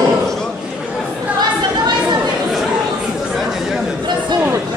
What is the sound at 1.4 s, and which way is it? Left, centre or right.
Chatter, right.